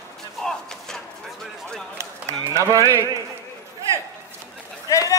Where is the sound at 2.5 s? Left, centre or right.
Right.